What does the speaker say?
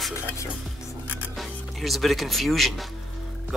Here's a bit of confusion.